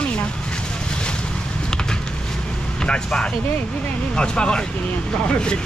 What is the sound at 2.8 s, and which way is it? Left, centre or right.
Speech, left.